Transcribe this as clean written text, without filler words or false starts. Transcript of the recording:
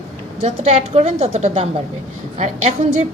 যতটা অ্যাড করবেন ততটা দাম বাড়বে। আর এখন যে